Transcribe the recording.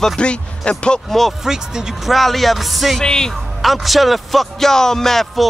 Be and poke more freaks than you probably ever see. I'm chillin', fuck y'all mad for.